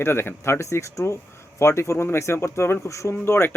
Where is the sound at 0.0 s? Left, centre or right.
Left.